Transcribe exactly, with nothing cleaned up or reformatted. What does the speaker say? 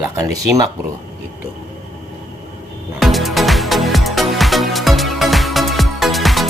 Silahkan disimak bro gitu. Nah.